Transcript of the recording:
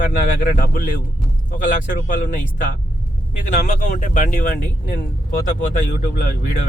మరి నా దగ్గర డబ్బులు లేవు, 1 లక్ష రూపాయలు ఉన్నాయి ఇస్తా, మీకు నమ్మకం ఉంటే బండి ఇవ్వండి, నేను పోతా పోతా యూట్యూబ్లో వీడియో.